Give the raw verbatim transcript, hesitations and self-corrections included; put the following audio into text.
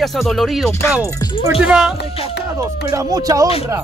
Adolorido, pavo. Última. Rechazados, pero a mucha honra.